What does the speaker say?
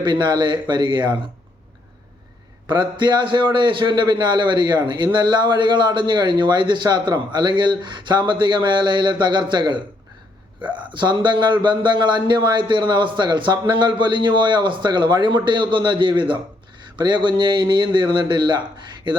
പിന്നാലെ വരികയാണ്. പ്രത്യാശയോടെ യേശുവിന്റെ പിന്നാലെ വരികയാണ്. ഇന്നെല്ലാ വഴികളും അടഞ്ഞു കഴിഞ്ഞു. വൈദ്യശാസ്ത്രം അല്ലെങ്കിൽ സാമ്പത്തിക മേഖലയിലെ തകർച്ചകൾ, സ്വന്തങ്ങൾ ബന്ധങ്ങൾ അന്യമായി തീർന്ന അവസ്ഥകൾ, സ്വപ്നങ്ങൾ പൊലിഞ്ഞുപോയ അവസ്ഥകൾ, വഴിമുട്ടി നിൽക്കുന്ന ജീവിതം. പ്രിയ കുഞ്ഞെ, ഇനിയും തീർന്നിട്ടില്ല. ഇത്.